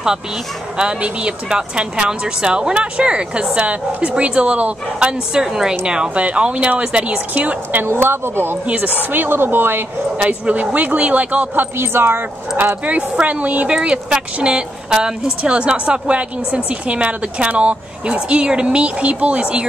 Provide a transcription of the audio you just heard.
Puppy, maybe up to about 10 pounds or so. We're not sure because his breed's a little uncertain right now, but all we know is that he's cute and lovable. He's a sweet little boy. He's really wiggly like all puppies are, very friendly, very affectionate. His tail has not stopped wagging since he came out of the kennel. He's eager to meet people. He's eager